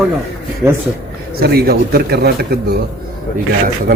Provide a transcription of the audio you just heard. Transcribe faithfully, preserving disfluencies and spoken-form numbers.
Yes sir. Sir, ಈಗ ಉತ್ತರ ಕರ್ನಾಟಕದ್ದು ಈಗ ಸದಾನಂದ.